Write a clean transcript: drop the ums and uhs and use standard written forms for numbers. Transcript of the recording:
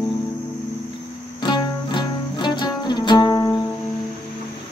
(no speech)